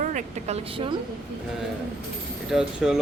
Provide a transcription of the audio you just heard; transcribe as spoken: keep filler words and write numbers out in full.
একটা কালেকশন। হ্যাঁ, এটা হচ্ছে হলো।